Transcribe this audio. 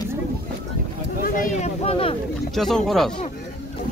Necha so'm xo'roz?